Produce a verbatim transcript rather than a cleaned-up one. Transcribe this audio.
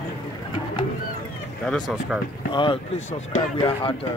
Gotta subscribe. Uh, please subscribe. We are at uh,